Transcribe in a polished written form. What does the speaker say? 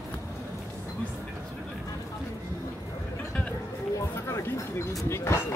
もう朝から元気で元気で。